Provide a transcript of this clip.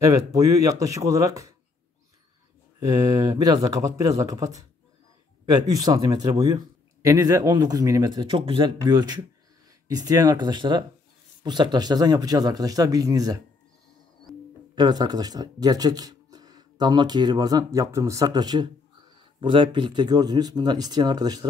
Evet, boyu yaklaşık olarak biraz daha kapat, biraz daha kapat. Evet, 3 santimetre boyu. Eni de 19 milimetre. Çok güzel bir ölçü. İsteyen arkadaşlara bu sakraçlardan yapacağız arkadaşlar, bilginize. Evet arkadaşlar, gerçek damla kehribardan yaptığımız sakraçı burada hep birlikte gördünüz. Bundan isteyen arkadaşlara